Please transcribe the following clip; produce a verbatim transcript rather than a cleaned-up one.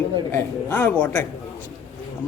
ഏ ആ പോട്ടെ.